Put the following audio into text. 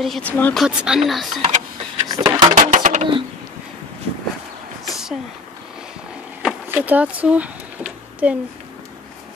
Werde ich jetzt mal kurz anlassen. Das wieder. So dazu den.